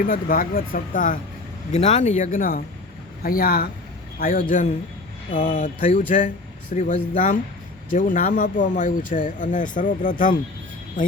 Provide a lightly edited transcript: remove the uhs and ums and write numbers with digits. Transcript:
શ્રીમદ ભાગવત સપ્તાહ જ્ઞાન યજ્ઞ અહીંયા આયોજન થયું છે. શ્રી વ્રજધામ જેવું નામ આપવામાં આવ્યું છે અને સર્વપ્રથમ.